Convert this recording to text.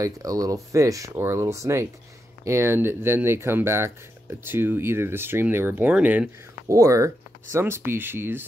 Like a little fish or a little snake. And then they come back to either the stream they were born in, or some species.